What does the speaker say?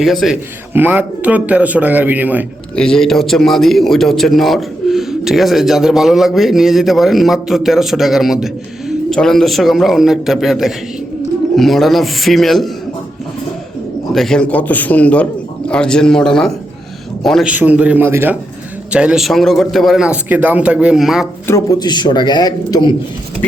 ঠিক আছে, মাত্র 1300 টাকার বিনিময়ে। এই যে এটা হচ্ছে মাদি, ওইটা হচ্ছে নর, ঠিক আছে। যাদের ভালো লাগবে নিয়ে যেতে পারেন মাত্র 1300 টাকার মধ্যে। চলেন দর্শক, আমরা অন্য একটা পেয়ার দেখাই। মডার্না ফিমেল, দেখেন কত সুন্দর আর্জেন্ট মডার্না, অনেক সুন্দরী মাদিরা, চাইলে সংগ্রহ করতে পারেন। আজকে দাম থাকবে মাত্র 2500 টাকা, একদম।